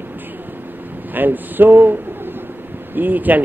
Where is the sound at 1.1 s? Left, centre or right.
Right.